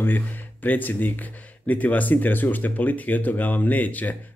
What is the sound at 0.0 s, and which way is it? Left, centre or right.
Speech, left.